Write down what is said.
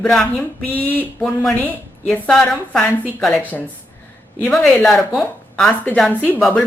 Ibrahim, P Ponmani, SRM fancy collections. இவங்க எல்லாருக்கும் ask Jhansi bubble.